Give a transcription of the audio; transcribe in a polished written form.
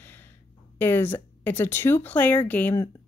It's a two-player game.